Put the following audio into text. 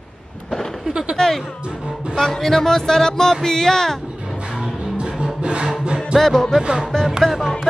Hey! Tang ina mo, sarap mo, Pia! Bebo, bebo, bebo, bebo.